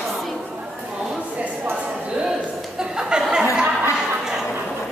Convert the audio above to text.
Sim. Nossa, c'est poissonneuse.